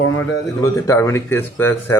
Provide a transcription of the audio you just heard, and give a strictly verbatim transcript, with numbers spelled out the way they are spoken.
এগুলো হচ্ছে turmeric face pack.